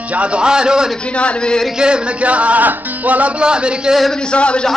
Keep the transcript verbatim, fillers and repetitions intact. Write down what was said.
جعدو عالون فينا الميركي منكا ولا بلا مركي من صاب.